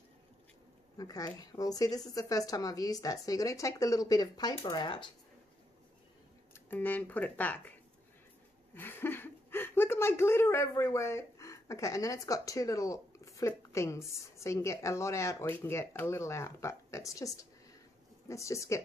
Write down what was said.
Okay, well, see, this is the first time I've used that. So you've got to take the little bit of paper out and then put it back. Look at my glitter everywhere. Okay, and then it's got two little flip things. So you can get a lot out or you can get a little out. But let's just get